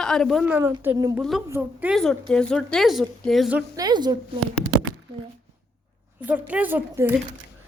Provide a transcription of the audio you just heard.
Arabanın anahtarını bulup zortlaya zortlaya zortlaya zortlaya zortlaya zortlaya zortlaya zortlaya.